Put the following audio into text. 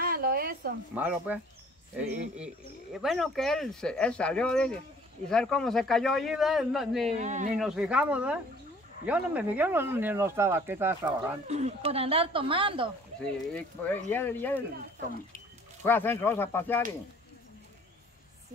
Malo eso. Malo, pues. Y bueno, que él salió, dice, y ¿sabe cómo se cayó allí, verdad? No, ni nos fijamos, ¿verdad? Yo no me fijé, ni no estaba aquí, estaba trabajando. Por andar tomando. Sí, y él fue a Centro a pasear y...